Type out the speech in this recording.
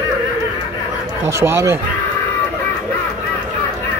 Está suave.